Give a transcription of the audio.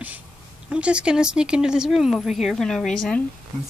I'm just gonna sneak into this room over here for no reason.